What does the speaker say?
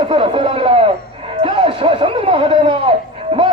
रसू लागला. या शिवशंभू महादेवा.